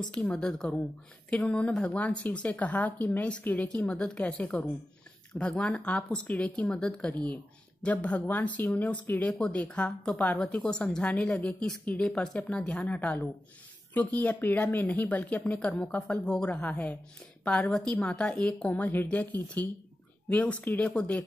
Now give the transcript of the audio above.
उसकी मदद करूं। फिर उन्होंने भगवान शिव से कहा कि मैं इस कीड़े की मदद कैसे करूं, भगवान आप उस कीड़े की मदद करिए। जब भगवान शिव ने उस कीड़े को देखा तो पार्वती को समझाने लगे कि इस कीड़े पर से अपना ध्यान हटा लो, क्योंकि यह पीड़ा में नहीं बल्कि अपने कर्मों का फल भोग रहा है। पार्वती माता एक कोमल हृदय की थी। वे उस कीड़े को देख।